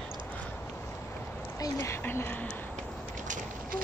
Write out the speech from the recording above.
Ay, ala.